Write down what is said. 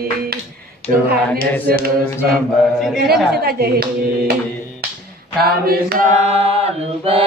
Tuhan Yesus memberkati. Kami selalu.